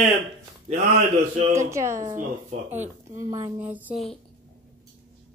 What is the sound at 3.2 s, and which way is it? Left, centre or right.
Speech, centre.